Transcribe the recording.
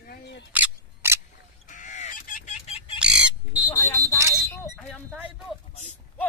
Itu ayam saya itu, ayam saya itu.